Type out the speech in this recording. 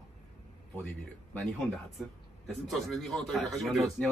ボディビル、まあ、日本で初ですもんね。そうですね、日本の大会初めてです。日